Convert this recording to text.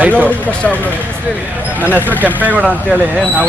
ಕಷ್ಟ ಆಗ್ಬಿಡೋದು. ನನ್ನ ಹೆಸರು ಕೆಂಪೇಗೌಡ ಅಂತೇಳಿ. ನಾವು.